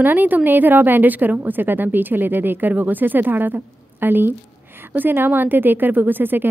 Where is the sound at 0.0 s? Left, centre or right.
Right.